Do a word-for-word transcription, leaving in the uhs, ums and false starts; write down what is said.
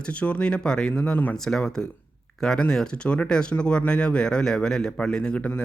നേർച്ചച്ചോറിന് ഇതിനെ പറയുന്നതെന്നാണ് മനസ്സിലാവാത്തത്. കാരണം നേർച്ചച്ചോറിന്റെ ടേസ്റ്റ് എന്നൊക്കെ പറഞ്ഞു കഴിഞ്ഞാൽ വേറെ ലെവലല്ലേ. പള്ളിയിൽ നിന്ന് കിട്ടുന്ന.